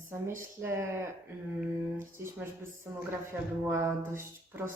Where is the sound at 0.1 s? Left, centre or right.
Right.